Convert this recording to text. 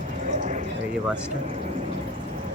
এই যে বাসটা।